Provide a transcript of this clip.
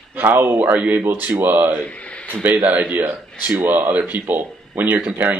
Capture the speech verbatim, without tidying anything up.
How are you able to uh, convey that idea to uh, other people when you're comparing